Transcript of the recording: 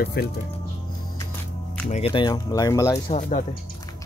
Filter. Makikita nyo, malayo-malayo sa dati.